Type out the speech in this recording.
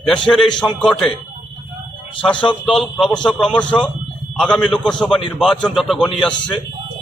দেশের এই সংকটে শাসক দল ক্রমশ ক্রমশ আগামী লোকসভা নির্বাচন যত ঘনিয়ে আসছে,